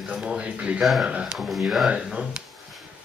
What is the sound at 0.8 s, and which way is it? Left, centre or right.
Speech, centre.